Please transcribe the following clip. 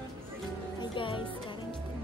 Hai guys, sekarang kita